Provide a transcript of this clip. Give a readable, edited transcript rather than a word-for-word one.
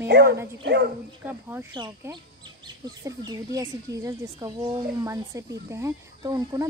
मेरे नाना जी को दूध का बहुत शौक़ है, एक सिर्फ दूध ही ऐसी चीज़ है जिसका वो मन से पीते हैं। तो उनको ना।